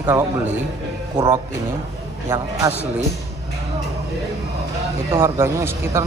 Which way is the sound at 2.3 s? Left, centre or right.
Centre.